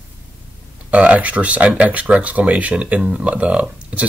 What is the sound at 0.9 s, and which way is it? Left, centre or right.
Speech, right.